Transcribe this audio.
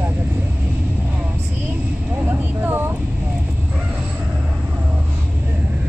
Oh, see? Dito.